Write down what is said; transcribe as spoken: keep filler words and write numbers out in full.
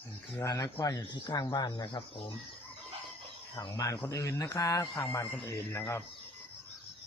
คืออะไรกว้างอยู่ที่ข้างบ้านนะครับ ผม ข้างบ้านคนอื่นนะครับข้างบ้านคนอื่นนะครับ